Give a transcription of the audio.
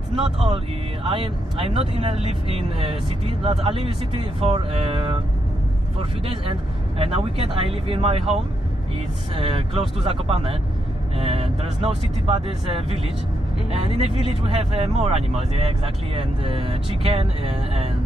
Not all. I'm not in a live in city, but I live in city for a few days, and a weekend I live in my home. It's close to Zakopane. There's no city, but it's a village. And in the village we have more animals, yeah, exactly, and chicken and.